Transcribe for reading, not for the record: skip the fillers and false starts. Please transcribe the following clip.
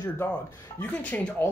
Your dog. You can change all.